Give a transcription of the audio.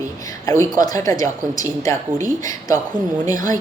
আর ওই কথাটা যখন চিন্তা করি তখন মনে হয়।